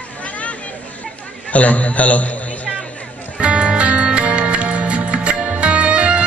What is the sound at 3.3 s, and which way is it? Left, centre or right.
Music, right.